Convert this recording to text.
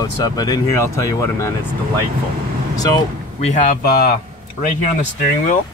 Outside, but in here, I'll tell you what, man, it's delightful. So we have right here on the steering wheel,